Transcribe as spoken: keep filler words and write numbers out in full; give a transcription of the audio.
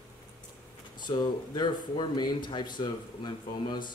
So there are four main types of lymphomas.